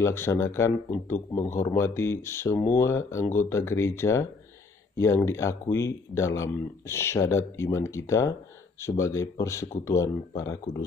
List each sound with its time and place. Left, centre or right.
0.0 s speech: centre